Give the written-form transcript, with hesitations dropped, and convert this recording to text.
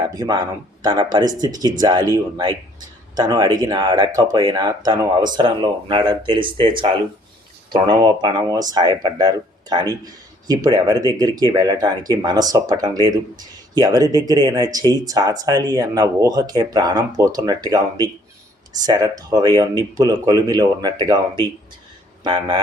అభిమానం, తన పరిస్థితికి జాలి ఉన్నాయి. తను అడిగినా అడక్కపోయినా తను అవసరంలో ఉన్నాడని తెలిస్తే చాలు తృణమో పణమో సాయపడ్డారు. కానీ ఇప్పుడు ఎవరి దగ్గరికి వెళ్ళటానికి మనసొప్పటం లేదు. ఎవరి దగ్గరైనా చెయ్యి చాచాలి అన్న ఊహకే ప్రాణం పోతున్నట్టుగా ఉంది. శరత్ హృదయం నిప్పుల కొలిమిలో ఉన్నట్టుగా ఉంది. నాన్న.